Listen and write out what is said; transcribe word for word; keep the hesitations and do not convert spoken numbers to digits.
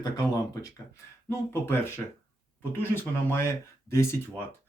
Така лампочка? Ну, по-перше, потужність вона має десять ват.